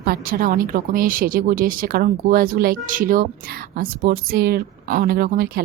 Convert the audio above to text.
বাচ্চারা অনেক রকমের সেজে গুজে এসছে, কারণ গো as you like ছিল, স্পোর্টসের অনেক রকমের খেলা।